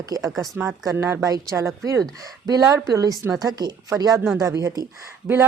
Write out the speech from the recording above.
અકસ્માત કરનાર બાઇક ચાલક વિરુદ્ધ ભિલાડ પોલીસ મથકે ફરિયાદ નોંધાવી હતી. ભિલાડ.